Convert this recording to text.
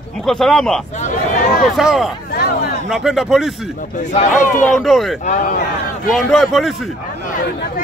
Mko salama? Mko sawa? Mnapenda polisi au tuwaondoe? Tuwaondoe polisi?